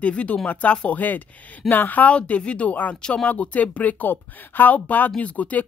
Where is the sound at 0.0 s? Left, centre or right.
Left.